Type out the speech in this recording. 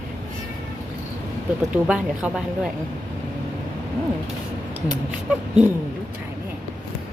เปิดประตูบ้านเดี๋ยวเข้าบ้านด้วย ลูกชายแม่